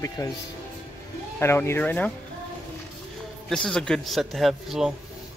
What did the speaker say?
Because I don't need it right now. This is a good set to have as well.